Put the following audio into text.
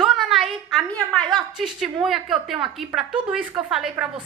Dona Nair, a minha maior testemunha que eu tenho aqui para tudo isso que eu falei para vocês.